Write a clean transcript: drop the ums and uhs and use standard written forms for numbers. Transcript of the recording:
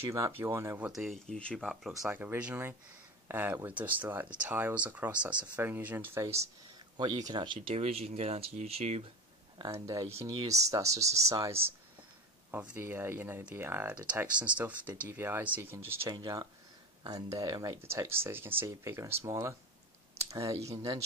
YouTube app, you all know what the YouTube app looks like originally, with just like the tiles across. That's a phone user interface. What you can actually do is you can go down to YouTube, and you can use, that's just the size of the the text and stuff, the DPI, so you can just change that, and it'll make the text, as you can see, bigger and smaller. You can then